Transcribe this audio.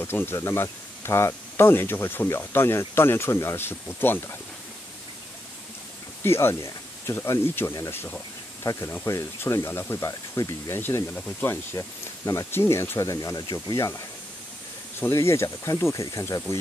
种植，那么它当年就会出苗，当年出苗是不壮的。第二年，就是2019年的时候，它可能会出的苗呢，会比原先的苗呢会壮一些。那么今年出来的苗呢就不一样了，从这个叶甲的宽度可以看出来不一。